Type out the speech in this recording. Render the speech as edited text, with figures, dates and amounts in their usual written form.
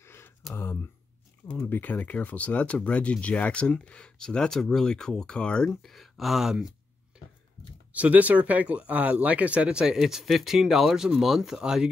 I want to be kind of careful. So that's a Reggie Jackson. So that's a really cool card. So this URPACK, like I said, it's $15 a month. You